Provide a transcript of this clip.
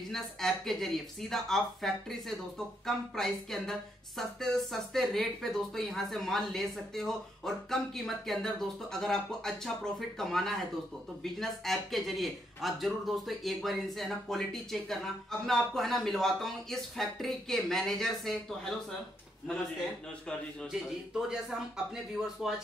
Business app के जरिए सीधा आप फैक्ट्री से दोस्तों कम प्राइस के अंदर सस्ते से सस्ते रेट पे दोस्तों यहाँ से माल ले सकते हो। और कम कीमत के अंदर दोस्तों अगर आपको अच्छा प्रॉफिट कमाना है दोस्तों तो बिजनेस ऐप के जरिए आप जरूर दोस्तों एक बार इनसे है ना क्वालिटी चेक करना। अब मैं आपको है ना मिलवाता हूँ इस फैक्ट्री के मैनेजर से। तो हेलो सर, नमस्ते। नमस्कार जी। जी जी, तो जैसे हम अपने व्यूअर्स को आज